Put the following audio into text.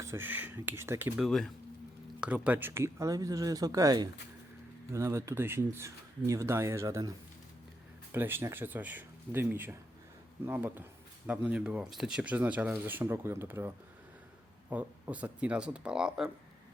Coś, jakieś takie były kropeczki, ale widzę, że jest ok. Że nawet tutaj się nic nie wdaje, żaden pleśniak czy coś. Dymi się. No bo to dawno nie było. Wstyd się przyznać, ale w zeszłym roku ją dopiero ostatni raz odpalałem.